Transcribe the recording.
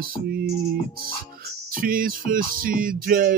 Sweets, treats for sea dragons.